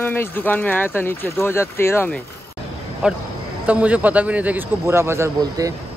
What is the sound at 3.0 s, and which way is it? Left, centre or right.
Speech, centre.